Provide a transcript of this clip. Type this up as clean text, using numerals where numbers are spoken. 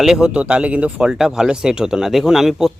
হতো তাহলে কিন্তু ফলটা ভালো সেট হতো না। দেখুন আমি